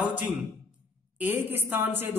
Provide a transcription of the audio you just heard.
Browsing, एक स्थान से।